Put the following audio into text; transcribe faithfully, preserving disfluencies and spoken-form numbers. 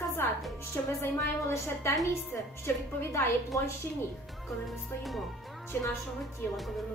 Сказати, що ми займаємо лише те місце, що відповідає площі ніг, коли ми стоїмо, чи нашого тіла, коли ми.